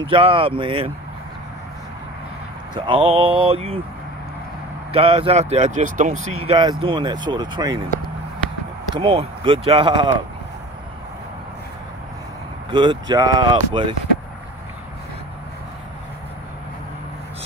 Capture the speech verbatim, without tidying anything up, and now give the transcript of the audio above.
Job, man. To all you guys out there, I just don't see you guys doing that sort of training. Come on. Good job. Good job, buddy.